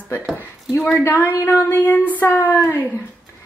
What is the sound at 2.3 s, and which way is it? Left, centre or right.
Speech, left.